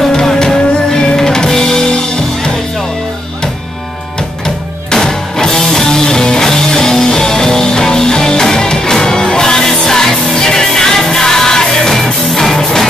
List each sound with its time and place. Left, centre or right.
0.0 s music: centre
4.9 s music: centre